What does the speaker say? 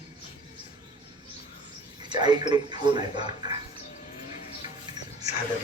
त्याच्या आईकडे एक फोन आहे बारका साधा.